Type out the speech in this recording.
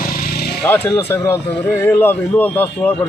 Torch ಇಲ್ಲ ಸಾಹೇಬ್ರ ಅಂತಂದ್ರೆ, ಇಲ್ಲ, ಅದು ಇನ್ನೂ ಒಂದು ತಾಸು ಒಳಗೆ.